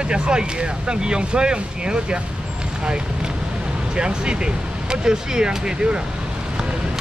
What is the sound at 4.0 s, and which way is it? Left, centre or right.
Speech, right.